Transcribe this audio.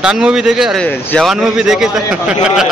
Pathan movie देखे, अरे जवान मूवी देखे सर।